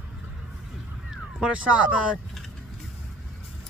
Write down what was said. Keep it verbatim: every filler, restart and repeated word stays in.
What a shot, bud.